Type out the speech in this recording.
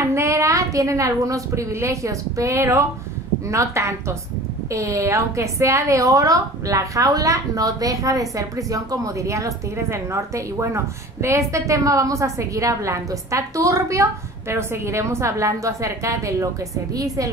Manera tienen algunos privilegios, pero no tantos. Aunque sea de oro, la jaula no deja de ser prisión, como dirían los Tigres del Norte. Y bueno, de este tema vamos a seguir hablando. Está turbio, pero seguiremos hablando acerca de lo que se dice,